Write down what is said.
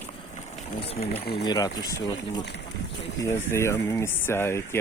Ось ми на головній ратушці, от є знайомі місця, які.